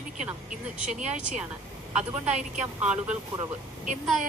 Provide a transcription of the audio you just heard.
ക്ഷമിക്കണം, ഇന്ന് ശനിയാഴ്ചയാണ്, അതുകൊണ്ടായിരിക്കാം ആളുകൾ കുറവ്. എന്തായാലും.